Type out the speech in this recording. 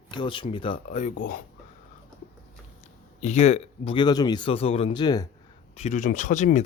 끼워줍니다. 아이고, 이게 무게가 좀 있어서 그런지 뒤로 좀 처집니다.